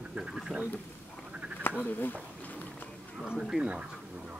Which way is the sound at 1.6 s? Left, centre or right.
Left.